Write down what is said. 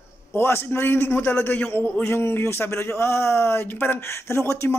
O as in, marinig mo talaga yung sabi lang, yung parang nalungkot yung